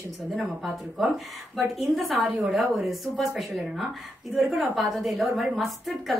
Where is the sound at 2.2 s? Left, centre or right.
Centre.